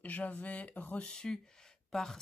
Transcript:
J'avais reçu par